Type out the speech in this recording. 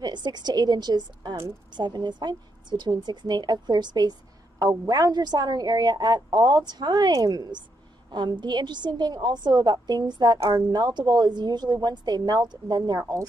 6 to 8 inches, 7 is fine. It's between 6 and 8 of clear space around your soldering area at all times. The interesting thing also about things that are meltable is usually once they melt, then they're also